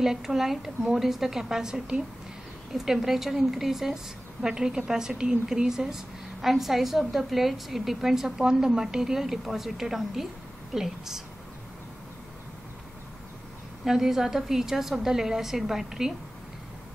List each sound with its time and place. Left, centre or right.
0.0 s a woman's voice: centre
13.8 s a woman's voice: centre